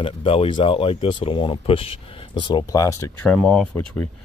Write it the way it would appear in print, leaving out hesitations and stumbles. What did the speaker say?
When it bellies out like this, it'll want to push this little plastic trim off, which we